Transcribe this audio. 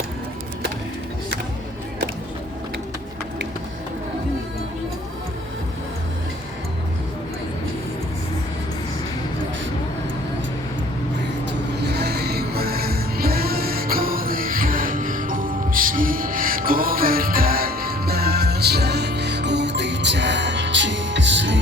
Мене колихай у сні, повертай назад у дитячий світ.